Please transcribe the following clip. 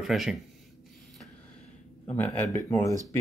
Refreshing. I'm going to add a bit more of this beer.